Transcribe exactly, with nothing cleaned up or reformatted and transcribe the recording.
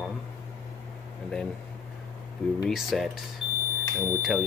On, and then we reset and we tell you.